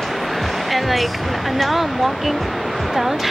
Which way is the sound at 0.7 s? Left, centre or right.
Centre.